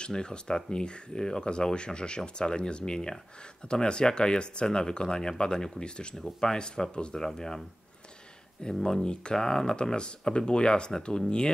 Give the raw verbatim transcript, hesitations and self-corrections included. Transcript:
Ostatnich okazało się, że się wcale nie zmienia. Natomiast jaka jest cena wykonania badań okulistycznych u Państwa? Pozdrawiam, Monika. Natomiast, aby było jasne, tu nie